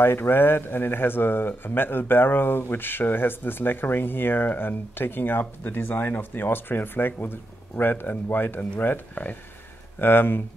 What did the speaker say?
White, red, and it has a metal barrel which has this lacquering here and taking up the design of the Austrian flag with red and white and red. Right.